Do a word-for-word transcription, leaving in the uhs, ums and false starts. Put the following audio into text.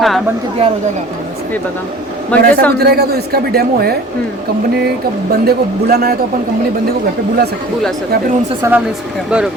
आटा बन के तैयार हो जाएगा अपने पास। हे बघा. म्हणजे और ऐसा कुछ रहेगा तो इसका भी डेमो है. कंपनी का बंदे को बुलाना है तो अपन कंपनी बंदे को घर पे बुला सकते हैं बुला सकते. या फिर उनसे सलाह ले सकते हैं. बरोबर.